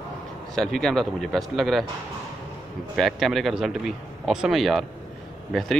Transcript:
Selfie camera तो मुझे best लग रहा है, बैक कैमरे का रिज़ल्ट भी औसम है यार, बेहतरीन।